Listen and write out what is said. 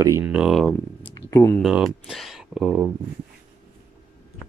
Într-un